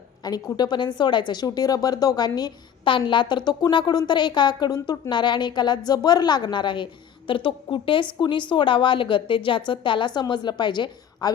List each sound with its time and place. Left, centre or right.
0.2 s a woman's voice: left
7.3 s a woman's voice: left
10.2 s a woman's voice: left